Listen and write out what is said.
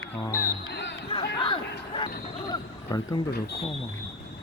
아, 발등도 좋고 뭐.